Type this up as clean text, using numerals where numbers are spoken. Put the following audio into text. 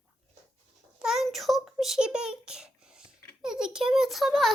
Ben çok bir şey bekledik evet ama.